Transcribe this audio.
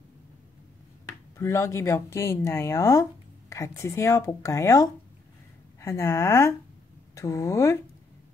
블럭이 몇 개 있나요? 같이 세어볼까요? 하나, 둘,